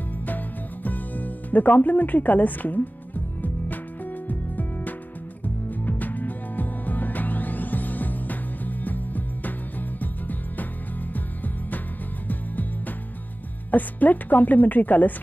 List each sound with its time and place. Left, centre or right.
0.8 s speech: left
3.6 s music: left
13.7 s speech: left